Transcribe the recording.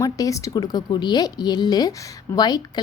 Taste கொடுக்கக்கூடிய எள்ளு, white.